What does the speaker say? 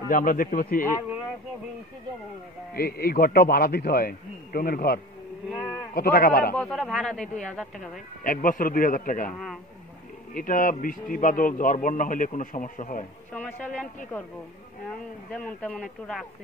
যে আমরা দেখতে পাচ্ছি এই ঘরটাও ভাড়া দিতে হয়, টঙের ঘর। কত টাকা ভাড়া? বছরে ভাড়া দেয় 2000 টাকা ভাই। এক বছরে 2000 টাকা। হ্যাঁ। এটা বৃষ্টি বাদল ঝড় বন্যা হলে কোনো সমস্যা হয়? সমস্যা হলে কি করবো, যেমন তেমন একটু রাখছি।